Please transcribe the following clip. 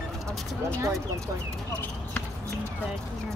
1 point, 1 point. 30.